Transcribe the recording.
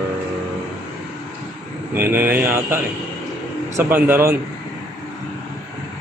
999 yata eh. Sa banda ron.